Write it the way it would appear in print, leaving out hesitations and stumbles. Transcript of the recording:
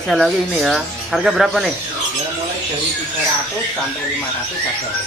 Lagi ini ya. Harga berapa nih? Ya mulai dari 300 sampai 500 ada.